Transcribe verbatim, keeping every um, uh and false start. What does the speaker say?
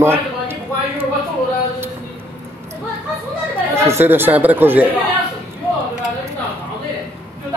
Succede sempre così.